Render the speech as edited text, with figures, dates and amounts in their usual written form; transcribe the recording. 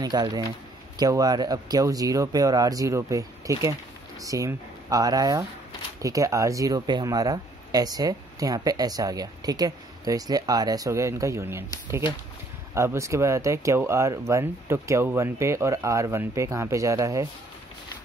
निकाल रहे हैं, क्यू आर, अब क्यू 0 पे और आर 0 पे, ठीक है, सेम are आया, ठीक है, आर 0 पे हमारा एस है तो यहाँ पे एस आ गया, ठीक है, तो इसलिए आर एस हो गया इनका यूनियन, ठीक है। अब उसके बाद आता है Q R 1, तो क्यू 1 पे और आर 1 पे कहाँ पे जा रहा है?